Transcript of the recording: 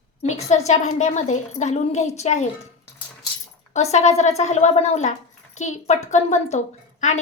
मिक्सरच्या भांड्यामध्ये घालून घ्यायचे आहेत. असा गाजराचा हलवा बनवला की पटकन बनतो आणि.